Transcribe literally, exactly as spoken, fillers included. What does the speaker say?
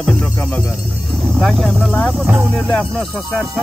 रोका मगर। ताकि हामीलाई लागेको छ उनीहरूले आफ्ना संस्कार।